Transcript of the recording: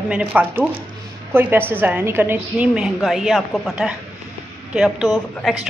मैंने फालतू कोई पैसे ज़ाया नहीं करने, इतनी महंगाई है आपको पता है कि अब तो एक्स्ट्रा।